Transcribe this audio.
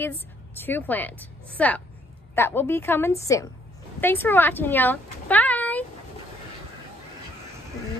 To plant. So that will be coming soon. Thanks for watching, y'all. Bye!